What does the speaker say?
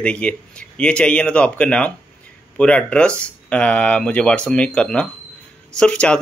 देखिए ये चाहिए ना तो आपका नाम, पूरा एड्रेस मुझे व्हाट्सएप में करना। सिर्फ 4।